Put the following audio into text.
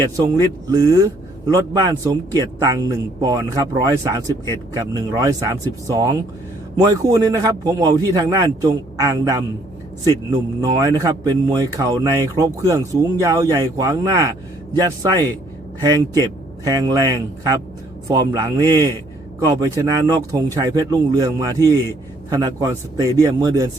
ติทรงฤทธิ์หรือรถบ้านสมเกียรติตัง1ปอนด์ครับ131 กับ 132 มวยคู่นี้นะครับ ผมออกที่ทางด้านจงอางดำสิทธิ์หนุ่มน้อยนะครับ เป็นมวยเข่าในครบเครื่องสูงยาวใหญ่ขวางหน้า ยัดไส้แทงเจ็บแทงแรงครับ ฟอร์มหลังนี่ก็ไปชนะนอกธงชัยเพชรรุ่งเรืองมาที่ธนากรสเตเดียมเมื่อเดือน